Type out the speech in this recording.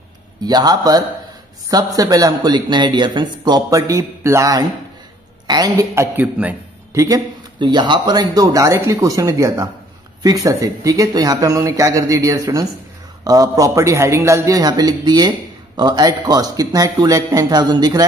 यहां पर सबसे पहले हमको लिखना है dear friends property plant and equipment, ठीक है। तो यहां पर एक दो डायरेक्टली क्वेश्चन में दिया था फिक्स असेट, ठीक है। तो यहाँ पे हम लोग ने क्या कर दिया dear students, property heading डाल दिया, यहाँ पे लिख दिए एट कॉस्ट कितना है 2,10,000 दिख रहा है।